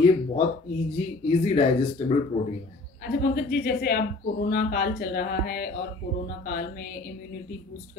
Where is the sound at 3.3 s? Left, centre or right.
Left.